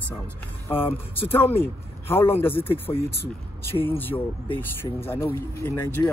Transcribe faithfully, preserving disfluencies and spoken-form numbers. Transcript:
Sounds. Um, so tell me, how long does it take for you to change your bass strings? I know we, in Nigeria,